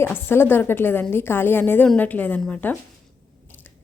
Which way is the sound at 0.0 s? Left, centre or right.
Left.